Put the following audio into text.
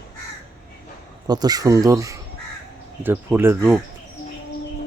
কত সুন্দর যে ফুলের রূপ।